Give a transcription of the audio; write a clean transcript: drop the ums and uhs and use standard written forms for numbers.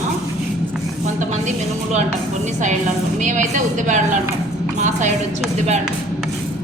కొంతమంది మినుములు అంటారు కొన్ని సైడ్లలో. మేమైతే ఉద్దిబ్యాళ్ళు అంటాం. మా సైడ్ వచ్చి ఉద్దిబ్యాళ్ళు.